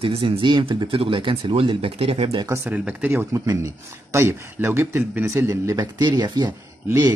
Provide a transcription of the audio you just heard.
Enzyme في ال peptidoglycan cell wall للبكتيريا، فيبدا يكسر البكتيريا وتموت مني. طيب لو جبت البنسلين لبكتيريا فيها.